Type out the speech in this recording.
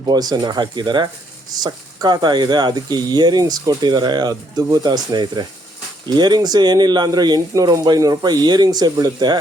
ಬಾಲ್ಸನ್ನು ಹಾಕಿದ್ದಾರೆ. ಸಖತ್ತಾಗಿದೆ. ಅದಕ್ಕೆ ಇಯರಿಂಗ್ಸ್ ಕೊಟ್ಟಿದ್ದಾರೆ. ಅದ್ಭುತ ಸ್ನೇಹಿತರೆ. ಇಯರಿಂಗ್ಸ್ ಏನಿಲ್ಲ ಅಂದರೂ 800-900 ರೂಪಾಯಿ ಇಯರಿಂಗ್ಸೇ ಬೀಳುತ್ತೆ.